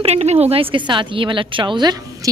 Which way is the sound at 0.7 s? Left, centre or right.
Right.